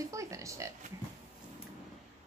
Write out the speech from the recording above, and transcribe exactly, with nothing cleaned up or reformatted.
Fully finished it.